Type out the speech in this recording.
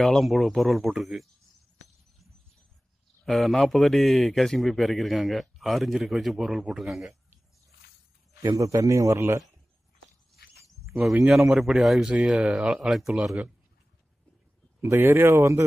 ஆழம் போர்வெல் போட்டிருக்கு. 40 அடி கேசிங் பைப் இறக்கியிருக்காங்க. 6 இன்ச்சு இருக்க வச்சு போர்வெல் போட்டிருக்காங்க. எந்த தண்ணியும் வரல. இப்போ விஞ்ஞான முறைப்படி ஆய்வு செய்ய அழைத்துள்ளார்கள். இந்த ஏரியாவை வந்து.